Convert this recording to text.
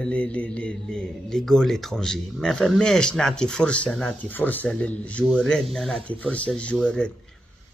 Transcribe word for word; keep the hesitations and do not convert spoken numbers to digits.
les les les les les goals étrangers. ما فماش نعطي فرصة، نعطي فرصة للجواراتنا، نعطي فرصة للجوارات.